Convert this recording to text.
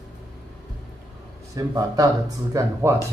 先把大的枝干画起。